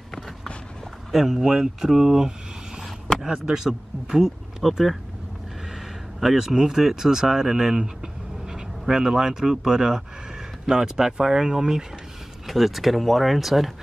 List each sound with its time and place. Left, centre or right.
1.1 s speech: centre
3.3 s speech: centre
6.1 s speech: centre
12.4 s speech: centre